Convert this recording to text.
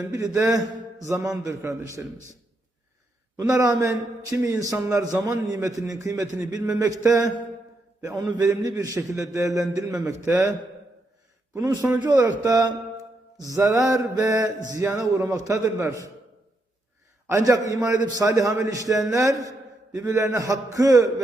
Biri de zamandır kardeşlerimiz. Buna rağmen kimi insanlar zaman nimetinin kıymetini bilmemekte ve onu verimli bir şekilde değerlendirmemekte. Bunun sonucu olarak da zarar ve ziyana uğramaktadırlar. Ancak iman edip salih amel işleyenler birbirlerine hakkı ve